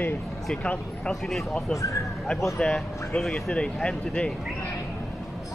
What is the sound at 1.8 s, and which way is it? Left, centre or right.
Speech, left.